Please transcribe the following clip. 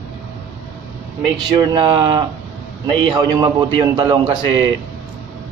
Make sure na naihaw nyo mabuti yung talong kasi.